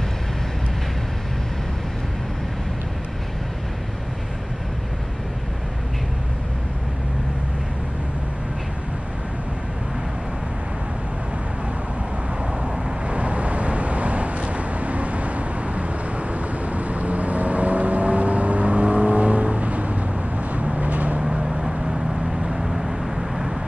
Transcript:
(no speech)